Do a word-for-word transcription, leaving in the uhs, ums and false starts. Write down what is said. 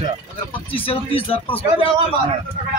अगर पच्चीस से तो तीस हजार प्लस।